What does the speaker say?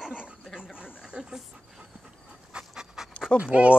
They're never nice. Good boy.